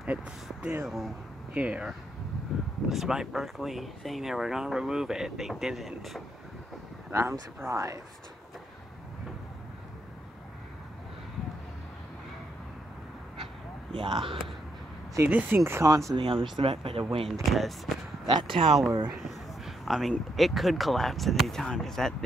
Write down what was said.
It's still here. Despite Berkeley saying they were gonna remove it, they didn't. And I'm surprised. Yeah. See, this thing's constantly under threat by the wind, because that tower, I mean, it could collapse at any time, because that